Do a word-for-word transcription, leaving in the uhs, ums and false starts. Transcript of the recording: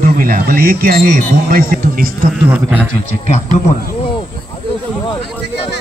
মিলা বলে এ কি আহে মুম্বাই সে তো নিস্তব্ধ ভাবে খেলা চলছে, একটি আক্রমণ।